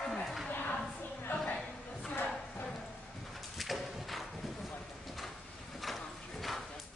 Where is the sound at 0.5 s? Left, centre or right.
Left.